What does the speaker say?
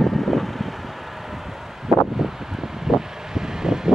(no speech)